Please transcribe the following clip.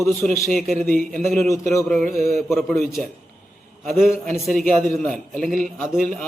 പൊതുസുരക്ഷയെ കരുതി എന്തെങ്കിലും ഒരു ഉത്തരവ് പുറപ്പെടുവിച്ചാൽ അത് അനുസരിക്കാതിരുന്നാൽ, അല്ലെങ്കിൽ അതിൽ